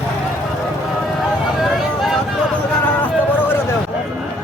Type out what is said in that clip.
রাস্তা বড় করে দাও।